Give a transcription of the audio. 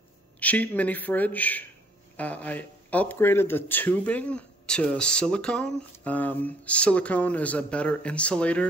Cheap mini fridge. I upgraded the tubing to silicone. Silicone is a better insulator.